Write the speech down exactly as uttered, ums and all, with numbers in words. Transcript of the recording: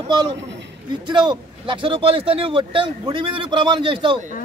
రూపాయలు ఇచ్చినావు, లక్ష రూపాయలు ఇస్తా నువ్వు వట్టం గుడి మీద నువ్వు ప్రమాణం చేసినావు.